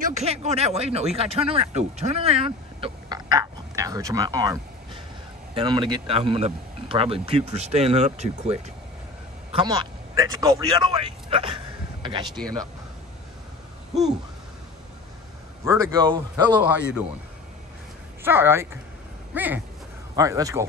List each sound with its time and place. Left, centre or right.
0.0 s speech: right
12.0 s a sound: centre
15.6 s a man's voice: centre
16.6 s speech: centre
18.2 s a man's voice: centre